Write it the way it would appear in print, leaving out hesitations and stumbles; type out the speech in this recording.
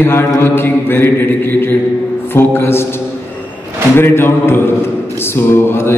Hard working, very dedicated, focused, very down to earth. So ಅದು.